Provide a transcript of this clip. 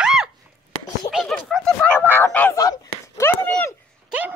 Being confronted by a wild Mason! Cameraman!